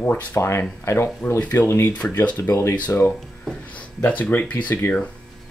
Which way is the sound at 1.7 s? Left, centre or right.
Left.